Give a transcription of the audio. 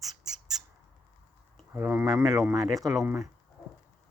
ลงมาไม่ลงมาเดี๋ยวก็ลงมา